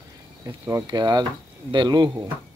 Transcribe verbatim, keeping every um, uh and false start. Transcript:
Esto va a quedar de lujo.